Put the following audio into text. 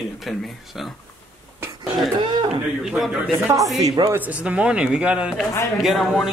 He didn't pin me, so. The coffee, bro. It's the morning. We got to get our morning.